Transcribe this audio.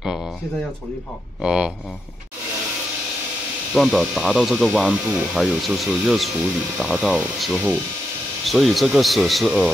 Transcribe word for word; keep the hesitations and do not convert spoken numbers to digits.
哦。现在要重新泡。哦哦。锻打达到这个弯度，还有就是热处理达到之后，所以这个舍斯尔。